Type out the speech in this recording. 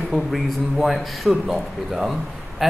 Reason why it should not be done.